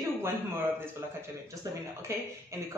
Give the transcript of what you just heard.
If you want more of this Folaka challenge, just let me know, okay? In the